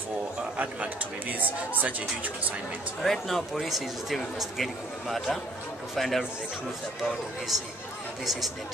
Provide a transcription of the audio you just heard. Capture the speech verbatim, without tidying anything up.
For uh, ADMARC to release such a huge consignment? Right now, police is still investigating the matter to find out the truth about this, uh, this incident.